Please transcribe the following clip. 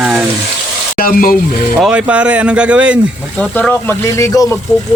The moment. Okay pare, anong gagawin? Magtuturok, magliligo, magpupo.